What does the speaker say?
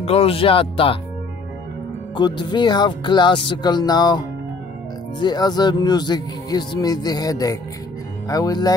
Małgorzata, could we have classical now? The other music gives me the headache. I would like.